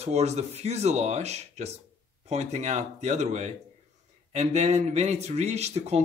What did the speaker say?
Towards the fuselage, just pointing out the other way. And then when it reached the